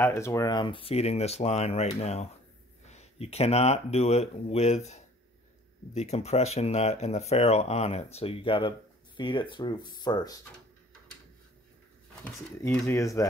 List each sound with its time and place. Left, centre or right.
0.0 s speech: centre
12.8 s speech: centre